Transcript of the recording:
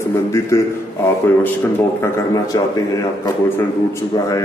संबंधित आप वशीकरण टोटका करना चाहते हैं, आपका बॉयफ्रेंड रूठ चुका है।